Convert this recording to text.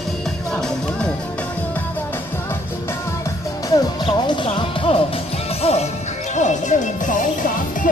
อ่ะหมุนหมุนหมุน 1 2 3 1 2 3。